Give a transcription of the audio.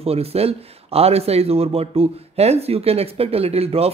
For a sell. RSI is overbought too. Hence, you can expect a little drop.